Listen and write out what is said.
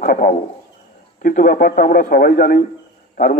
পাবো। কিন্তু ব্যাপারটা আমরা সবাই জানি, তার।